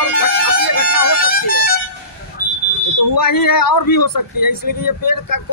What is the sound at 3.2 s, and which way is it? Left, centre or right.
A man's voice, left.